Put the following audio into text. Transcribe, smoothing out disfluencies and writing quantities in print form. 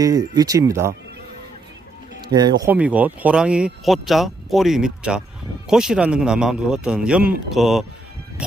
위치입니다. 예, 호미곶, 호랑이 호자, 꼬리 밑자. 곶이라는 건 아마 그 어떤.